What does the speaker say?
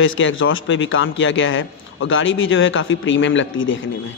इसके एग्जॉस्ट पे भी काम किया गया है और गाड़ी भी जो है काफ़ी प्रीमियम लगती है देखने में।